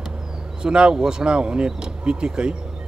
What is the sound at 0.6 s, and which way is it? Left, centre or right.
A man's voice, right.